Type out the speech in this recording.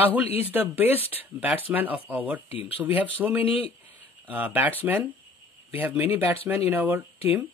Rahul is the best batsman of our team. So we have so many batsmen. We have many batsmen in our team.